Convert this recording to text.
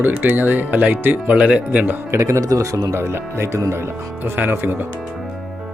ഇട്ട് കഴിഞ്ഞാൽ ലൈറ്റ് വളരെ ഇതുണ്ടോ, കിടക്കുന്നിടത്ത് പ്രശ്നമൊന്നും ഉണ്ടാവില്ല, ലൈറ്റൊന്നും ഉണ്ടാവില്ല. അപ്പോൾ ഫാൻ ഓഫ് ചെയ്ത് നോക്കാം.